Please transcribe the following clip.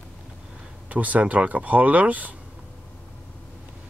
Two central cup holders.